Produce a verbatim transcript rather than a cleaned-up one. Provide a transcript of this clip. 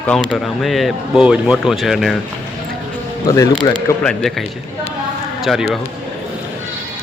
Counter આમે બહુ જ મોટું છે અને બધે લુગડા જ કપડાં જ દેખાય છે ચારી વાહુ.